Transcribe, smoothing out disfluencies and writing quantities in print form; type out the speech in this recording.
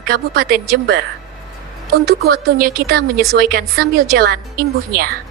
Kabupaten Jember. Untuk waktunya kita menyesuaikan sambil jalan, imbuhnya.